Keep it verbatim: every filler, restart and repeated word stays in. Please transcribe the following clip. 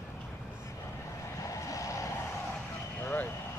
All right.